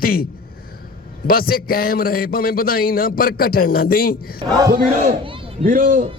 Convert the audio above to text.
بس ایہہ قائم رہے، بھاویں ودھائی نہ پر گھٹن نہ دئیں۔ سو ویرو۔